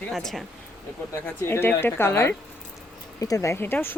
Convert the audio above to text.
আচ্ছা, এরপর দেখাচ্ছি এটা একটা কালার, এটা দেখেন, এটাও।